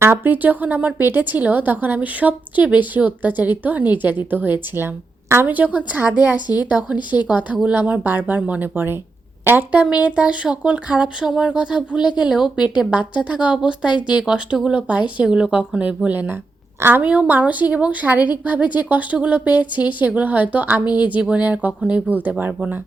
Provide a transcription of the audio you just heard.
আবৃত যখন আমার পেটে ছিল তখন আমি সবচেয়ে বেশি অত্যাচারিত আর নির্যাতিত হয়েছিলাম। আমি যখন ছাদে আসি তখন সেই কথাগুলো আমার বারবার মনে পড়ে। একটা মেয়ে তার সকল খারাপ সময়ের কথা ভুলে গেলেও পেটে বাচ্চা থাকা অবস্থায় যে কষ্টগুলো পায় সেগুলো কখনোই ভুলে না। আমিও মানসিক এবং শারীরিকভাবে যে কষ্টগুলো পেয়েছি সেগুলো হয়তো আমি এই জীবনে আর কখনোই ভুলতে পারবো না।